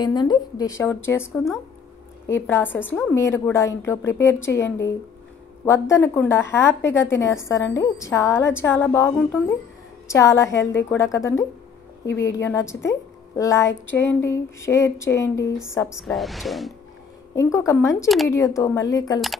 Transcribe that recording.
ఏందండి, dish out చేసుకుందాం. ఈ ప్రాసెస్లో మీరు కూడా ఇంట్లో ప్రిపేర్ చేయండి, వద్దనకుండా హ్యాపీగా తినేస్తారండి. చాలా చాలా బాగుంటుంది, చాలా హెల్దీ కూడా కదండి. ఈ వీడియో నచ్చితే లైక్ చేయండి, షేర్ చేయండి, సబ్స్క్రైబ్ చేయండి. ఇంకొక మంచి వీడియోతో మళ్ళీ కలుసుకుందాం.